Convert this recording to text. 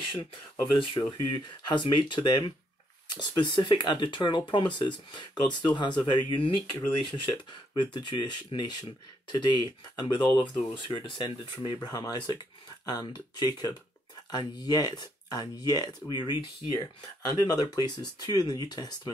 Of Israel, who has made to them specific and eternal promises. God still has a very unique relationship with the Jewish nation today and with all of those who are descended from Abraham, Isaac, and Jacob. And yet, we read here and in other places too in the New Testament,